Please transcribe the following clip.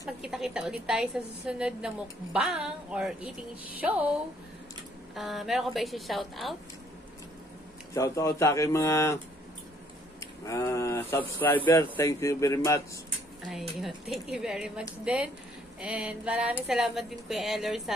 Magkita-kita ulit tayo sa susunod na mukbang or eating show. Meron ka ba i-shout out? Shout out sa aking mga subscriber. Thank you very much. Ayun. Thank you very much din. And maraming salamat din, Kuya Eller, sa